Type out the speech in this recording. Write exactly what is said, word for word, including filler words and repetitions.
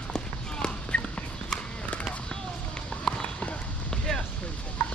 Yes.